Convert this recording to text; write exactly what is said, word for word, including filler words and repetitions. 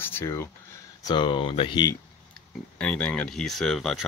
Too. So the heat, anything adhesive, I try.